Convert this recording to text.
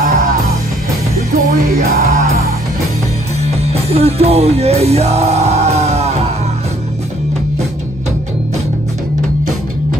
东尼亚，东尼亚。